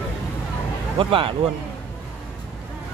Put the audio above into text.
Vất vả luôn.